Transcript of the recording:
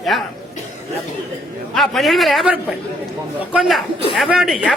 15,050 రూపాయలు. 151.